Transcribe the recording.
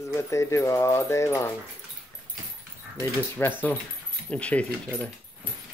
This is what they do all day long. They just wrestle and chase each other.